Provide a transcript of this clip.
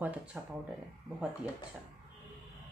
बहुत अच्छा पाउडर है, बहुत ही अच्छा।